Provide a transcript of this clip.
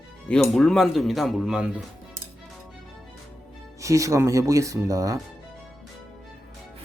이거 물만두입니다. 물만두. 시식 한번 해보겠습니다.